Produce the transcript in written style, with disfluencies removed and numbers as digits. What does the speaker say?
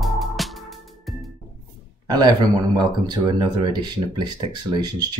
Hello everyone and welcome to another edition of BlizeTec Solutions